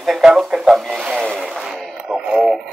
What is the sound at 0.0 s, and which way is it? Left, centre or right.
Speech, centre.